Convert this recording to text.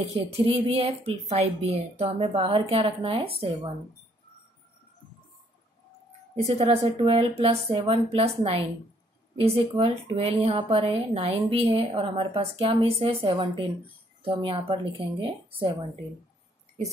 देखिए 3 भी है 5 भी है, तो हमें बाहर क्या रखना है 7। इसी तरह से 12 plus 7 plus 9 is equal 12 यहाँ पर है, 9 भी है और हमारे पास क्या मिस है 17, तो हम यहाँ पर लिखेंगे 17।